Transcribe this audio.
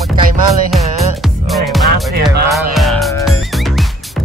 ไกลมากเลยฮะ เหนื่อยมากเพลียมากเลย